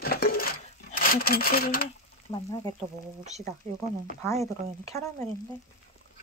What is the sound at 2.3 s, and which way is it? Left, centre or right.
Speech, centre.